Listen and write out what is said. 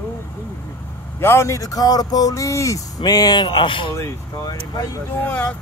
You all need to call the police. Man, Call the police. Call anybody. How you doing?